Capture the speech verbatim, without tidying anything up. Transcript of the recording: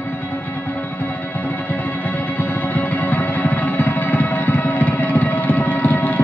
(no speech)